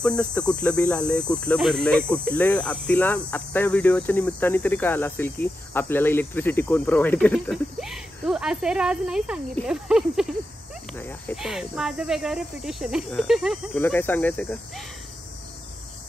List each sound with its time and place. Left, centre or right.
0.0 s speech: centre